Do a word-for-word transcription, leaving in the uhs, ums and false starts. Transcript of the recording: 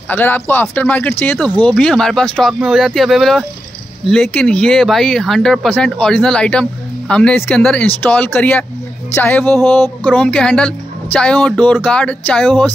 अगर आपको after market चाहिए तो वो भी हमारे पास स्टॉक में हो जाती है अवेलेबल, लेकिन ये भाई hundred percent original item हमने इसके अंदर इंस्टॉल करी है, चाहे वो हो क्रोम के हैंडल, चाहे हो डोर गार्ड, चाहे हो।